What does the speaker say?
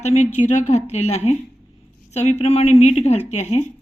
आता मी जिरं घातलेलं आहे, चवीप्रमाणे मीठ घालते आहे.